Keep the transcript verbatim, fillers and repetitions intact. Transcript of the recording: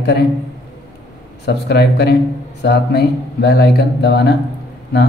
करें, सब्सक्राइब करें, साथ में ही बेल आइकन दबाना ना।